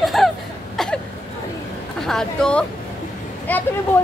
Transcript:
हा तो तुम्ही बोल.